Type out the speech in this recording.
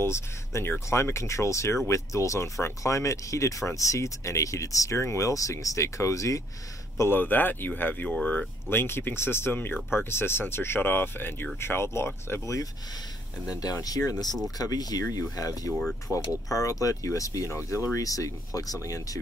Then your climate controls here with dual zone front climate, heated front seats, and a heated steering wheel so you can stay cozy. Below that, you have your lane keeping system, your park assist sensor shutoff, and your child locks, I believe. And then down here in this little cubby here, you have your 12-volt power outlet, USB and auxiliary, so you can plug something into.